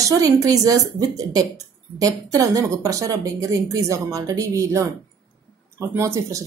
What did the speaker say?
Pressure increases with depth. டெப்த்தில் வந்து நமக்கு pressure அப்படிங்கிறது இன்க்ரீஸ் ஆகும். Already we learn atmosphere pressure.